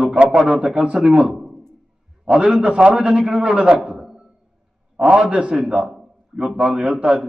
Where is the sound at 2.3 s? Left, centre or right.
Centre.